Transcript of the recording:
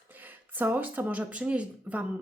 Coś, co może przynieść Wam